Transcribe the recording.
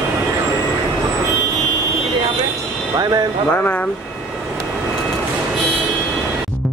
Bye ma'am. Bye ma'am.